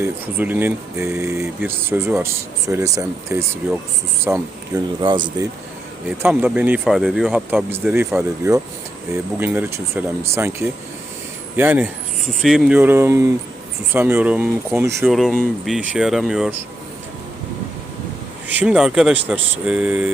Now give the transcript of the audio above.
Fuzuli'nin bir sözü var. Söylesem tesir yok, sussam gönül razı değil. Tam da beni ifade ediyor, hatta bizleri ifade ediyor. Bugünler için söylenmiş sanki. Yani susayım diyorum, susamıyorum, konuşuyorum, bir işe yaramıyor. Şimdi arkadaşlar,